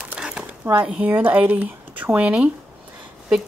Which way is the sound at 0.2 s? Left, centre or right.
Right.